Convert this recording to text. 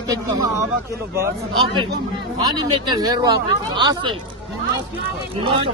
Պետք է Հավաքելով բարձր։ Ապեր, քանի մետր հեռու ա պետք, ասեք։